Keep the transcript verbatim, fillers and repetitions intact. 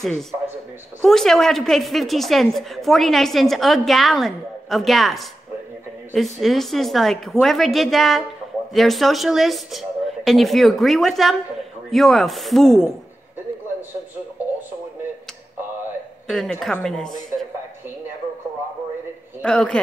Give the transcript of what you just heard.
Who said we have to pay fifty cents, forty-nine cents a gallon of gas? This, this is like, whoever did that, they're socialists. And if you agree with them, you're a fool. Didn't Glenn Simpson also admit uh, And a communist. that in fact he never corroborated? He Okay.